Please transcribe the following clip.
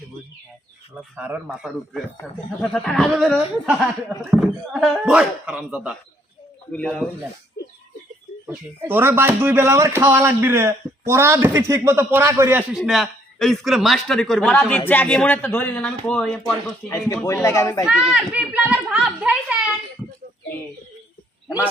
শালা স্যারের মাথার উপরে বই হারামজাদা। তোরে ভাই দুই বেলা আমার খাওয়া লাগবি রে। পড়া দিছি ঠিক মতো পড়া করে আসিস না, এই স্কুলে মাস্টারি করবি। পড়া দিচ্ছে আগে মনে তো ধরিলেন, আমি কই পরে করছি। আজকে বল লাগে আমি বাইকে স্যার, বিপ্লবের ভাব ধইছেন।